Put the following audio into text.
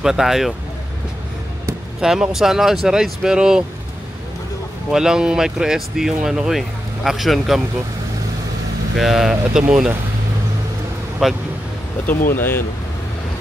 Pa tayo. Sama ko sana kayo sa rides pero walang micro SD yung ano ko eh, action cam ko. Kaya ito muna. Ito muna, yun.